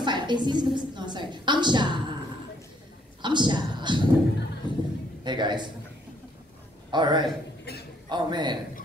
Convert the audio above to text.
Five. Is he no, sorry. Amsyar. Amsyar. Hey guys. All right. Oh man.